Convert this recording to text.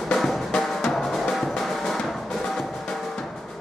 (no speech)